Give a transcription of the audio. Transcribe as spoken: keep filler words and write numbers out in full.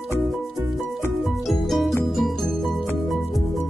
(no speech)